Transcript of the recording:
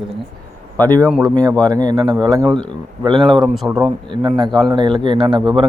பதிவை முழுமையாக பாருங்கள். என்னென்ன விலை நிலவரம் சொல்கிறோம், என்னென்ன கால்நடைகளுக்கு என்னென்ன விவரங்கள்.